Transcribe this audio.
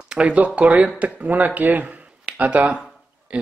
Hay dos corrientes, una que ata